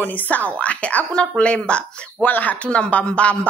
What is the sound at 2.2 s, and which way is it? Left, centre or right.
A woman's voice, left.